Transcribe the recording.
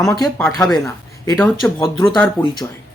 আমাকে পাঠাবে না। এটা হচ্ছে ভদ্রতার পরিচয়।